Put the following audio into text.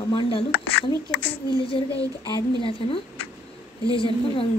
सामान डालूं। हमें क्या था, विलेजर का एक एग मिला था ना, विलेजर का रंग।